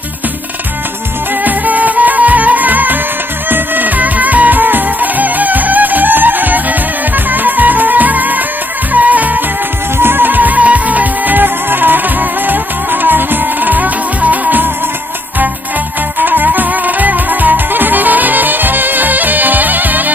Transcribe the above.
(no speech)